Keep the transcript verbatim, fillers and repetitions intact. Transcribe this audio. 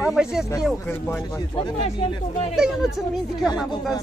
Am zis eu. Câți bani v-ați pornit? Dar eu nu țin minte că eu am avut.